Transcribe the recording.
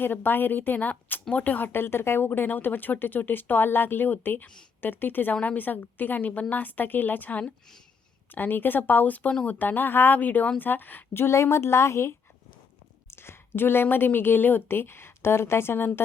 बाहेर इथे ना मोठे हॉटेल तर काही उघडे नव्हते, मग छोटे छोटे स्टॉल लागले होते. तर तिथे जाऊन आम्ही तिघांनी पण नाश्ता केला छान. आणि कसं पाऊस पण होता ना. हा व्हिडिओ आमचा जुलैमधला आहे, जुलैमध्ये मी गेले होते. तर त्याच्यानंतर.